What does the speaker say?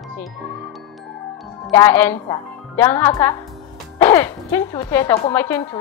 'Ya'yanta. Don haka kin cuce ta kuma kin cuci.